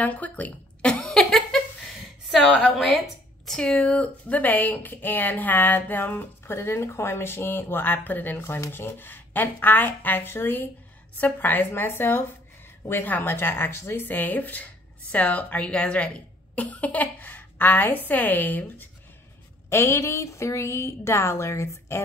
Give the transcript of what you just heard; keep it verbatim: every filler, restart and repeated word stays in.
Done quickly. So I went to the bank and had them put it in the coin machine. Well, I put it in the coin machine, and I actually surprised myself with how much I actually saved. So are you guys ready? I saved eighty-three dollars.